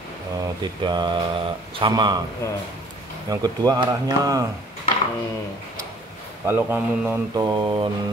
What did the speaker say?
Tidak sama. Yang kedua arahnya. Kalau kamu nonton.